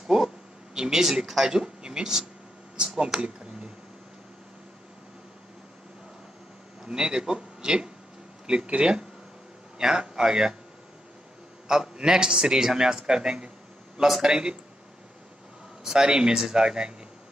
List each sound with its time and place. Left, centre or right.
0.1 s a sound: centre
0.7 s a man's voice: centre
3.2 s a sound: right
6.8 s a man's voice: centre
11.6 s a man's voice: centre
15.8 s a man's voice: centre